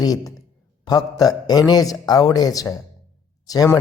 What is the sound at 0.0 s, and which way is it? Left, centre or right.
A man's voice, centre.